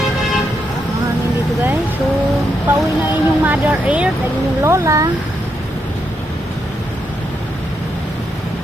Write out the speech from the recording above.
Ang hangin dito, guys. So, pauwi na inyong Mother Earth, ang inyong lola.